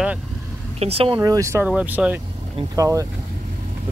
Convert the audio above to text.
Can someone really start a website and call it the